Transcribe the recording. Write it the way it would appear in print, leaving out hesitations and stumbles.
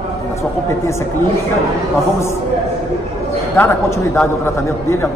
Na sua competência clínica, nós vamos dar a continuidade ao tratamento dele.